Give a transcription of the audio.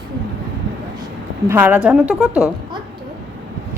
ভাড়া জানো তো কত? কত?